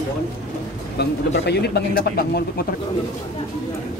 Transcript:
Bang, udah berapa unit Bang yang dapat Bang motor?